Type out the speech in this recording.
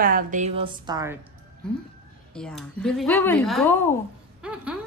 Well, they will start. Hmm? Yeah. We will go.